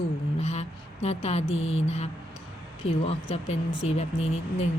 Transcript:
งนะคะ หน้าตาดีนะคะ ผิวออกจะเป็นสีแบบนี้นิดนึง